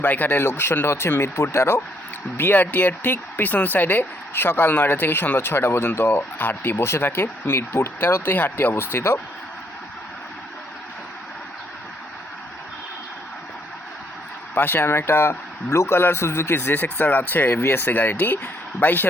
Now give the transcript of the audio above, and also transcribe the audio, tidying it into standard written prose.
Bike হাটের লোকেশনটা হচ্ছে মিরপুর 13, বিআরটি এর ঠিক পিছন সাইডে। সকাল 9টা থেকে সন্ধ্যা 6টা পর্যন্ত হাটটি বসে থাকে। মিরপুর 13তেই হাটটি অবস্থিত। পাশে আমি একটা ব্লু কালার সুজুকি জেএসএক্সআর আছে, এবিএস গাড়িটি 22।